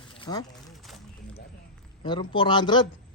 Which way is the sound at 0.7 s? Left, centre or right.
Centre.